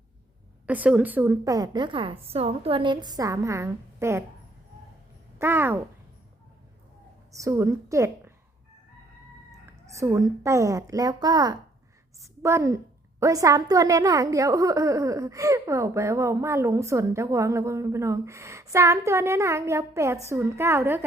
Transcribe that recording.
008เด้อค่ะสองตัวเน้นสามหาง89 07 08แล้วก็ เบิ้ลโอ้ยสามตัวเน้นหางเดียว เว้าไปเว้ามาหลงสนเจ้าของแล้วพ่อแม่พี่น้องสามตัวเน้นหางเดียว809เด้อค่ะ